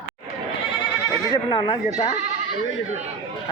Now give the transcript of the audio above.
ఎట్లా చెప్పినావు అన్న జత?